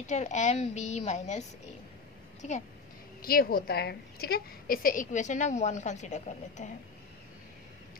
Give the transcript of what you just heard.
M B minus A, ठीक है, ये होता है, ठीक है। इसे इक्वेशन हम 1 कंसीडर कर लेते हैं।